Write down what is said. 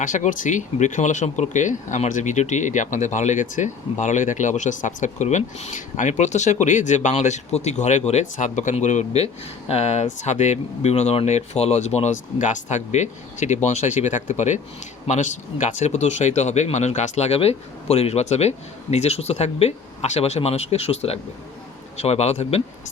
আশা করছি বৃক্ষমেলা সম্পর্কে আমার যে ভিডিওটি, এটি আপনাদের ভালো লেগেছে। ভালো লেগে থাকলে অবশ্যই সাবস্ক্রাইব করবেন। আমি প্রত্যাশা করি যে বাংলাদেশের প্রতি ঘরে ঘরে ছাদ বাগান গড়ে উঠবে, ছাদে বিভিন্ন ধরনের ফলজ বনজ গাছ থাকবে, সেটি বনসাই হিসেবে থাকতে পারে। মানুষ গাছের প্রতি উৎসাহিত হবে, মানুষ গাছ লাগাবে, পরিবেশ বাঁচাবে, নিজে সুস্থ থাকবে, আশেপাশে মানুষকে সুস্থ রাখবে। সবাই ভালো থাকবেন।